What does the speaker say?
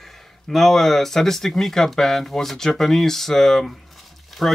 Now, Sadistic Mika Band was a Japanese project.